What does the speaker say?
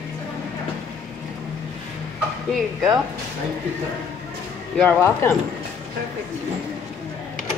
Here you go. Thank you. You are welcome. Perfect.